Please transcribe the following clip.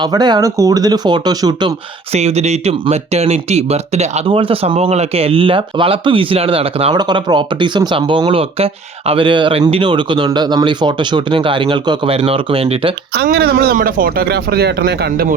അവിടെയാണ് കൂടുതൽ ഫോട്ടോഷൂട്ടും save the ഡേറ്റും മെറ്റേണിറ്റി, ബർത്ത്ഡേ അതുപോലത്തെ സംഭവങ്ങളൊക്കെ എല്ലാം വളപ്പ് ബീച്ചിലാണ് നടക്കുന്നത്. അവിടെ കുറേ പ്രോപ്പർട്ടീസും സംഭവങ്ങളും ഒക്കെ അവർ റെന്റിന് കൊടുക്കുന്നുണ്ട് നമ്മൾ ഈ ഫോട്ടോഷൂട്ടിനും കാര്യങ്ങൾക്കും ഒക്കെ വരുന്നവർക്ക് വേണ്ടിയിട്ട്. അങ്ങനെ നമ്മൾ നമ്മുടെ ഫോട്ടോഗ്രാഫർ ചേട്ടനെ കണ്ട്.